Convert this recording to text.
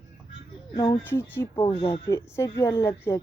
နုံချိချိပုံစံဖြင့် စိတ်ပျက်လက်ပျက်။